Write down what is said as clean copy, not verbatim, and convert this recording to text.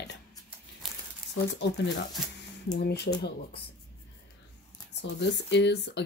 So let's open it up. Let me show you how it looks. So this is a